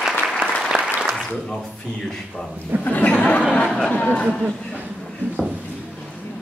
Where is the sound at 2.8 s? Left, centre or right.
Left.